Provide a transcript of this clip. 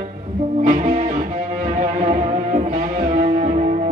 (no speech)